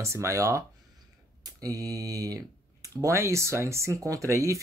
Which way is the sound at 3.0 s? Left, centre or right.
Right.